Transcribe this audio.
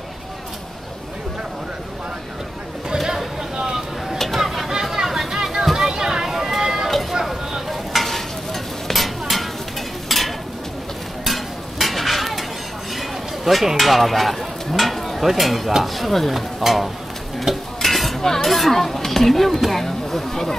多少钱一个，老板？嗯，多少钱一个？ 10块钱。哦。 116元。